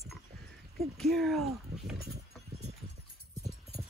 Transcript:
Good girl.